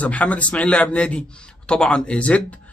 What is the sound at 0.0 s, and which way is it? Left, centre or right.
A man's voice, left.